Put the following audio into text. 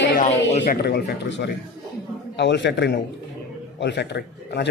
Olfactory, sorry, આ olfactory nerve, olfactory. અને.